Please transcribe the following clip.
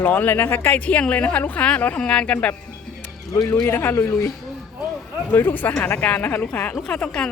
ร้อนเลยนะคะ ใกล้เที่ยงเลยนะคะ ลูกค้าเราทำงานกันแบบ ลุยๆนะคะ ลุยๆลุยทุกสถานการณ์นะคะ ลูกค้าลูกค้าต้องการ